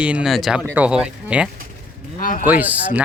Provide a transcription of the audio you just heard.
ઝાપટો હો હે કોઈ.